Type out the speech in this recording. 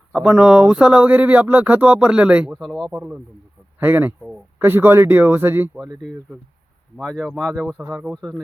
आपण उसाला वगैरे बी आपलं खत वापरलेलं आहे. ऊसाला वापरलं ना तुमचं खत. आहे का नाही? हो. कशी क्वालिटी आहे ऊसाची? क्वालिटी माझ्या ऊसासारखा ऊसच नाही.